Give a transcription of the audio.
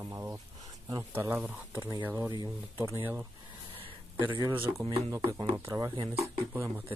Armador, bueno, taladro, atornillador y un atornillador. Pero yo les recomiendo que cuando trabajen este tipo de material.